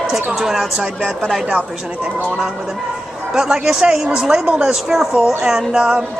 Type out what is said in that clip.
Take him to an outside vet, but I doubt there's anything going on with him. But like I say, he was labeled as fearful, and